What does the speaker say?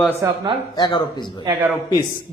আছে আপনার 11 পিস ভাই। 11 পিস।